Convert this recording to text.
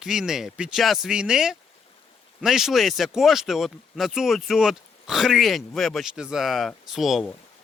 Війни. Під час війни знайшлися кошти от на цю от хрень, вибачте за слово.